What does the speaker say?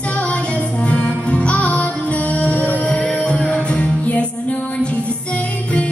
So I guess I ought to know. Yes, I know when Jesus saved me.